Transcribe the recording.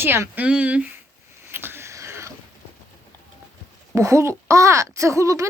Ще. А, це голуби.